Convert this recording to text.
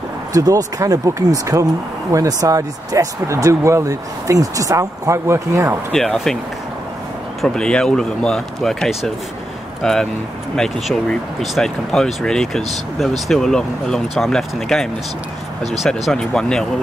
Do those kind of bookings come when a side is desperate to do well and things just aren't quite working out? Yeah, I think probably, yeah, all of them were a case of making sure we stayed composed, really, because there was still a long time left in the game. This, as we said, it's only 1-0.